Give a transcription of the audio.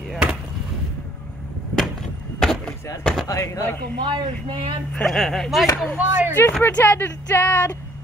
Yeah. Pretty satisfying, huh? Michael Myers, man. Michael Myers. Just pretend it's Dad.